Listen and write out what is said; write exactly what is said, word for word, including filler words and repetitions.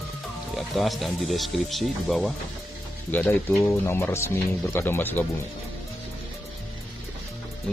Di atas dan di deskripsi di bawah juga ada itu nomor resmi Berkah Domba Sukabumi.